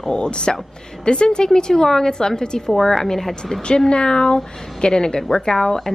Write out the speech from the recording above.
old. So this didn't take me too long. It's 11:54. I'm gonna head to the gym now, get in a good workout, and